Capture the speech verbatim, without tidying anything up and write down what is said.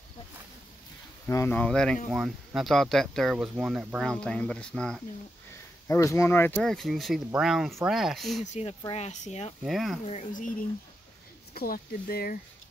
No, no, that ain't one. I thought that there was one, that brown No. thing, but it's not. No. There was one right there, 'cause you can see the brown frass. You can see the frass, yep. Yeah. Where it was eating. It's collected there.